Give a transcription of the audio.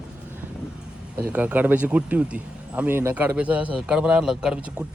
अशी कडब्याची कुट्टी होती. आम्ही ना कडब्याचा असं कडबा आणला, कडब्याची कुट्टी.